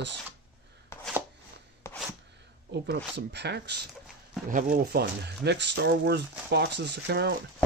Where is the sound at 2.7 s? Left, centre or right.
Right.